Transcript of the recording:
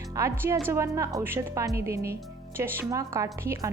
आजी आजोबांना औषध पाणी देणे, चष्मा काठी.